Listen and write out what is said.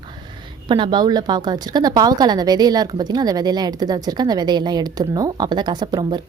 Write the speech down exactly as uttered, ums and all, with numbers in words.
இப்போ நான் பவுலில் பாவக்காய் வச்சுருக்கேன். அந்த பாவக்காயில் அந்த விதையெல்லாம் இருக்கும் பார்த்தீங்கன்னா, அந்த விதையெல்லாம் எடுத்து தான் வச்சுருக்கேன். அந்த விதையெல்லாம் எடுத்துடணும். அப்போ தான் கசப்பு ரொம்ப.